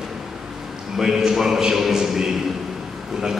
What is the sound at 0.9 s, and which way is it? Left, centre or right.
A man's voice, centre.